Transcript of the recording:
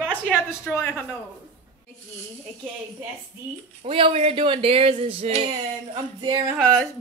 Why she had the straw in her nose? Nikki, aka Bestie. We over here doing dares and shit. And I'm daring her.